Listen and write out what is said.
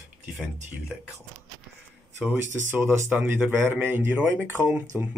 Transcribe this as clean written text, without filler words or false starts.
die Ventildeckel. So ist es so, dass dann wieder Wärme in die Räume kommt und